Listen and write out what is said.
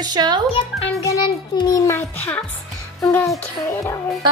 Show? Yep, I'm going to need my pass. I'm going to carry it over.